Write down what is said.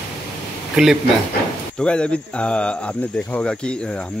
Clip में। तो guys अभी आपने देखा होगा कि हम।